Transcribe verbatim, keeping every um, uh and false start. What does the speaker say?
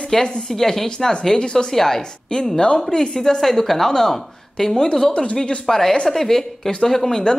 Esquece de seguir a gente nas redes sociais. E não precisa sair do canal não. Tem muitos outros vídeos para essa T V que eu estou recomendando.